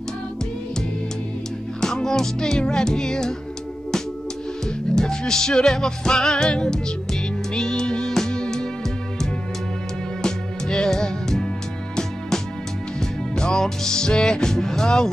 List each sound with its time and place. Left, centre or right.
1.8 s music: centre
4.9 s music: centre
10.2 s music: centre
13.4 s music: centre